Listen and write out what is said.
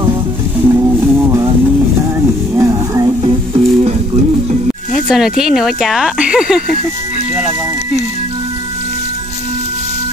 Hết rồi thì nữa cháu.